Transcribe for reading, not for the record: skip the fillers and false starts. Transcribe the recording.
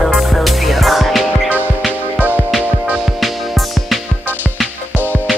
Close your eyes.